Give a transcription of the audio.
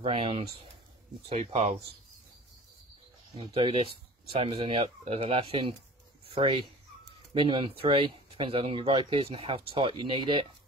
Round the two poles. You do this same as any other lashing, three, minimum three, depends how long your rope is and how tight you need it.